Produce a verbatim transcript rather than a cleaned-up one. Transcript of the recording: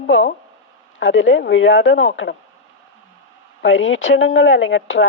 അതിൽ വീഴാതെ നോക്കണം. പരീക്ഷണങ്ങൾ അല്ലെങ്കിൽ.